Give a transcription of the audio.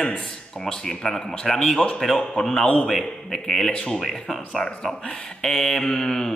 Como si, en plan, como ser amigos, pero con una V, de que él es V, ¿sabes? ¿No?